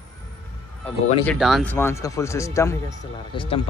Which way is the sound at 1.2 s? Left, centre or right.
Centre.